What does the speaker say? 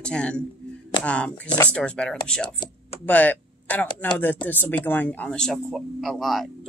10, because this store's better on the shelf. But I don't know that this will be going on the shelf a lot.